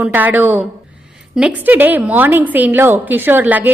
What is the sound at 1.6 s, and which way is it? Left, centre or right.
A woman's voice, right.